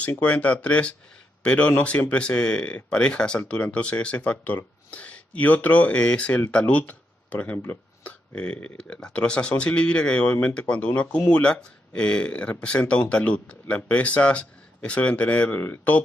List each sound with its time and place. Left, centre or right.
0.0 s speech: centre